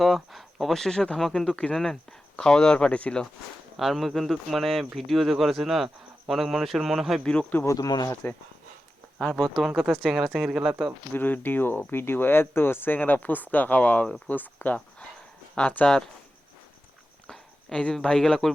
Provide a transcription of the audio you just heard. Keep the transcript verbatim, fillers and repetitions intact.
অবশেষে আমার কিন্তু কি জানেন খাওয়া দাওয়ার পার্টি ছিল। আর মুই কিন্তু মানে ভিডিও যে করেছি না, অনেক মানুষের মনে হয় বিরক্তি বোধ মনে হচ্ছে। আর বর্তমান কথা চেংরা চেংড়ি গেলা তো ভিডিও ভিডিও এত চেংরা ফুচকা খাওয়া হবে, ফুচকা আচার। এই যে ভাই গেলা।